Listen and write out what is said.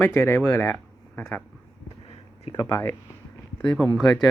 ไม่เจอ driver แล้วนะครับ จิกะไบต์ ที่ผมเคยเจอ